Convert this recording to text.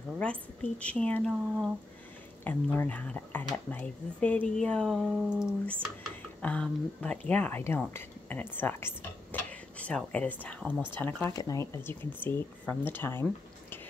Recipe channel and learn how to edit my videos. But yeah, I don't, and it sucks. So it is almost 10 o'clock at night, as you can see from the time.